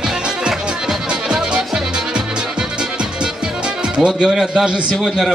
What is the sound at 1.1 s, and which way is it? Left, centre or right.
Music, centre.